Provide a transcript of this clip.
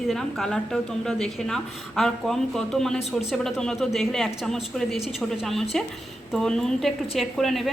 দিলাম, কালারটাও তোমরা দেখে নাও। আর কম কত মানে সর্ষে বাটা তোমরা তো দেখলে 1 চামচ করে দিয়েছি ছোটো চামচে। তো নুনটা একটু চেক করে নেবে।